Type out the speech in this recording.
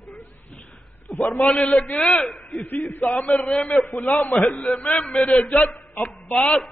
तो फरमाने लगे, इसी सामर्रे में फुला महल्ले में मेरे जद अब्बास।